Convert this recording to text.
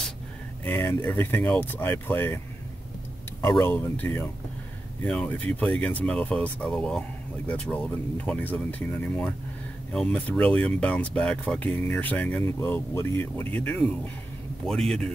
And everything else I play irrelevant to you. You know, if you play against Metalfoes, LOL, like that's relevant in 2017 anymore. You know, Mithrilium bounce back, fucking, you're saying, well, what do you do? What do you do?